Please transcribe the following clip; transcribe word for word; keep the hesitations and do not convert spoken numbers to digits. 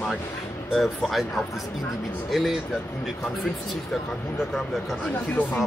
Markt. Äh, vor allem auch das Individuelle. Der Kunde kann fünfzig, der kann hundert Gramm, der kann ein Kilo haben.